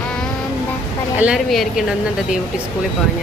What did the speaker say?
എല്ലാവരും വിചാരിക്കണ്ട ഒന്നെന്താ ദേവുട്ടി സ്കൂളിൽ പോകാൻ.